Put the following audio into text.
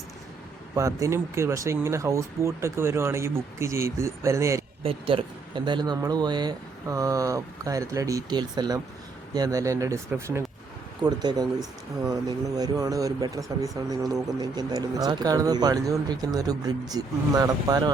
അപ്പോൾ അതിന് ബുക്ക് ചെയ്തു. പക്ഷേ ഇങ്ങനെ ഹൗസ് ബോട്ടൊക്കെ വരുവാണെങ്കിൽ ബുക്ക് ചെയ്ത് വരുന്നതായിരിക്കും ബെറ്റർ. എന്തായാലും നമ്മൾ പോയ കാര്യത്തിലെ ഡീറ്റെയിൽസ് എല്ലാം ഞാൻ എന്തായാലും എന്റെ ഡിസ്ക്രിപ്ഷനിൽ കൊടുത്തേക്കാം ഗൈസ്. നിങ്ങൾ വരുവാണ്, ഒരു ബെറ്റർ സർവീസാണ് നിങ്ങൾ നോക്കുന്നതെങ്കിൽ എന്തായാലും ആ കാണുന്നത് പണിഞ്ഞുകൊണ്ടിരിക്കുന്ന ഒരു ബ്രിഡ്ജ് നടപ്പാലമാണ്.